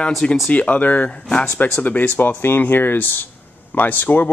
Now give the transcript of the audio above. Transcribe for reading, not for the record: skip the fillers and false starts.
So you can see other aspects of the baseball theme. Here is my scoreboard.